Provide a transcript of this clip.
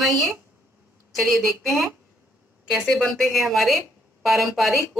बनाइए। चलिए देखते हैं कैसे बनते हैं हमारे पारंपरिक।